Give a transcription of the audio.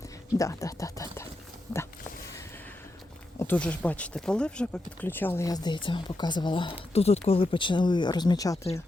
Да. Отут же ж, бачите, поли вже попідключали, я, здається, вам показувала. Тут, от коли почали розмічати.